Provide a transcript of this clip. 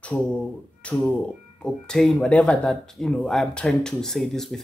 to obtain whatever that, you know, I'm trying to say this with.